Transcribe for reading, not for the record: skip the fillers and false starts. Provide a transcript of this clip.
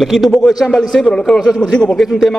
Le quito un poco de chamba al Liceo, pero lo cargo al 055 porque es un tema.